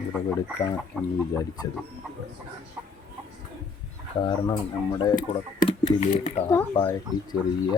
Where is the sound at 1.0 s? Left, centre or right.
Centre.